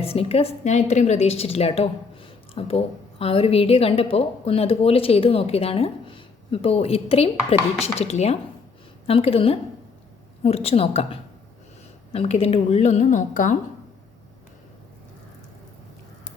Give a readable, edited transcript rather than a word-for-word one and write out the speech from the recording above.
Snickers ഞാൻ ഇത്രയും പ്രതീക്ഷിച്ചിട്ടില്ല കേട്ടോ. അപ്പോൾ ആ ഒരു വീഡിയോ കണ്ടപ്പോൾ ഒന്ന് അതുപോലെ ചെയ്ത് നോക്കിയതാണ്. അപ്പോൾ ഇത്രയും പ്രതീക്ഷിച്ചിട്ടില്ല. നമുക്കിതൊന്ന് മുറിച്ച് നോക്കാം. നമുക്കിതിന്റെ ഉള്ളൊന്ന് നോക്കാം.